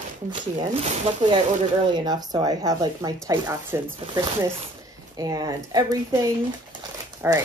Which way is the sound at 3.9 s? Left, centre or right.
Right.